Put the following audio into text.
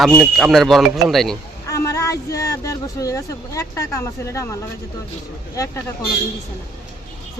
আপনার ভরণ পোষণ দেয়নি? আমার আজ যে 1.5 বছর হয়ে গেছে, 1 টাকা আমার ছেলেটা আমার লগে যে 10 বছর 1 টাকা কোনোদিন দিছে না।